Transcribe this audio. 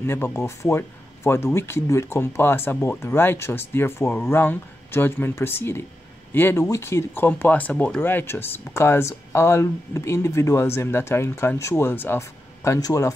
Never go forth, for the wicked do it compass about the righteous, therefore wrong judgment proceeded. Yeah, the wicked compass about the righteous, because all the individuals them that are in control of